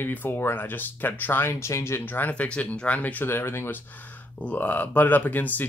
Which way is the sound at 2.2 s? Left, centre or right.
Left.